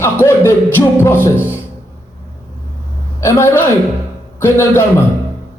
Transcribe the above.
Accorded due process. Am I right, Colonel Garma?